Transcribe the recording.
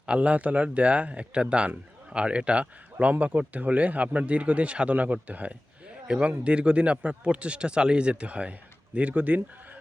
আল্লাহ তাআলার দেয়া একটা দান। আর এটা লম্বা করতে হলে আপনার দীর্ঘদিন সাধনা করতে হয় এবং দীর্ঘদিন আপনার প্রচেষ্টা চালিয়ে যেতে হয়, দীর্ঘদিন।